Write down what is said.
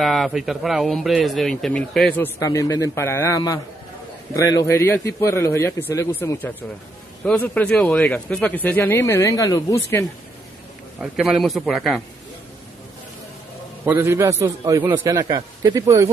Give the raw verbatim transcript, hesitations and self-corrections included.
Afeitar para hombres de veinte mil pesos, también venden para dama. Relojería, el tipo de relojería que a usted le guste, muchacho. Vea. Todo eso es precio de bodegas. Entonces, para que usted se anime, vengan, los busquen. A ver qué más le muestro por acá. Por decir, vea estos audífonos que hay acá. ¿Qué tipo de audífonos?